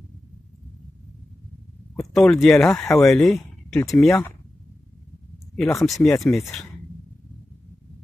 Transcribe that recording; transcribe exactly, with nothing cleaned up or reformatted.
والطول ديالها حوالي ثلاثمية إلى خمسمية متر.